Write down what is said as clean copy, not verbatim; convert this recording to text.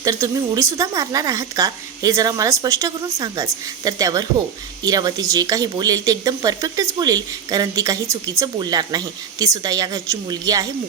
तर तुम्ही उडीसुद्धा मारणार आहात का, हे जरा मला स्पष्ट करून सांगाच. तर त्यावर हो, इरावती जे काही बोलेल ते एकदम परफेक्टच बोलेल, कारण ती काही चुकीचं बोलणार नाही. ती सुद्धा या घरची मुलगी आहे.